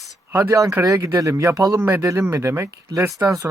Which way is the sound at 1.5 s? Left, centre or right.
Right.